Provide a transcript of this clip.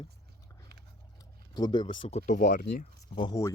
Плоди високотоварні, вагою.